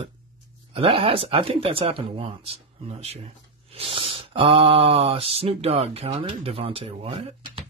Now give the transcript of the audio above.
I think that's happened once. I'm not sure. Snoop Dogg Connor, Devonte Wyatt.